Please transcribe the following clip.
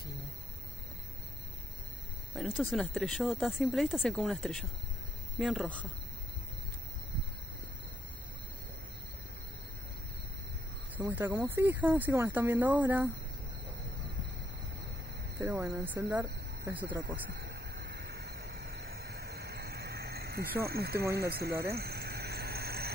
Bueno, esto es una estrellota. A simple vista se ve como una estrella. Bien roja. Se muestra como fija, así como la están viendo ahora. Pero bueno, el celular es otra cosa. Y yo no estoy moviendo el celular, ¿eh?